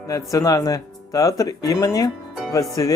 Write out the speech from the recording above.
Національний театр імені Василя.